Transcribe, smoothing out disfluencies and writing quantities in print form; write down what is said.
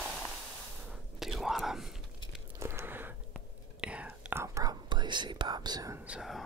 Do you want them? Yeah, I'll probably see Bob soon, so.